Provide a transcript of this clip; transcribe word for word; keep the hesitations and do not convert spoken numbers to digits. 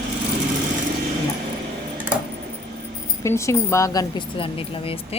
ఇలా ఫినిషింగ్ బాగా కనిపిస్తుంది అండి ఇట్లా వేస్తే.